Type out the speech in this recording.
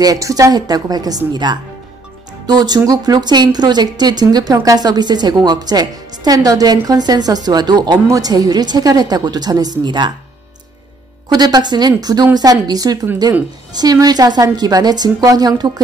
투자했다고 밝혔습니다. 또 중국 블록체인 프로젝트 등급평가 서비스 제공업체 스탠더드 앤 컨센서스와도 업무 제휴를 체결했다고도 전했습니다. 코드박스는 부동산, 미술품 등 실물자산 기반의 증권형 토큰